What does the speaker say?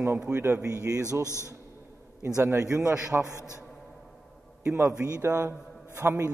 Und Brüder, wie Jesus in seiner Jüngerschaft immer wieder familiär.